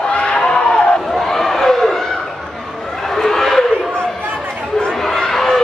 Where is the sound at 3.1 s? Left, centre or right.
Centre.